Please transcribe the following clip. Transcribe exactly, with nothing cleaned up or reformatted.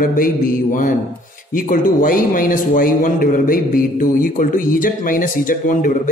By B one equal to y minus y one divided by B two equal to z minus Z one divided by.